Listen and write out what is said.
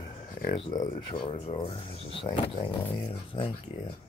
Here's the other Charizard. It's the same thing on you. Thank you.